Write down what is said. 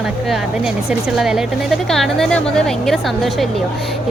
കണക്ക് അതിനനുസരിച്ചുള്ള വില കിട്ടുന്നത്, ഇതൊക്കെ കാണുന്നതിന് നമുക്ക് ഭയങ്കര സന്തോഷമില്ലയോ?